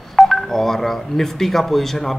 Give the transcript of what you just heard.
और निफ्टी का पोजीशन आप।